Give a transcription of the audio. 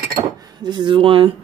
This is one.